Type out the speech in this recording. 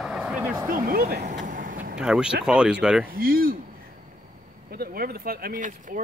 They're still moving. God, I wish the quality was better. Huge. Whatever the fuck, I mean, it's.